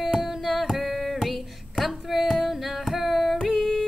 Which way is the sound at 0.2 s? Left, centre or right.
Centre.